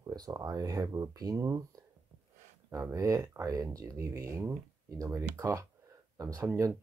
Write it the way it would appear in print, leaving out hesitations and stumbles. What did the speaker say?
그래서 I have been, 그 다음에 ing living in America, 그 다음에 3년.